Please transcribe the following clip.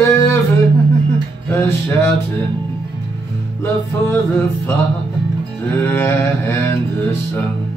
River a shouting, love for the Father and the Son.